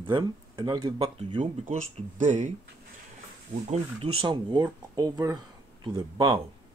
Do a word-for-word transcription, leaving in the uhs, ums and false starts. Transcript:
Them, and I'll get back to you because today we're going to do some work over to the bow.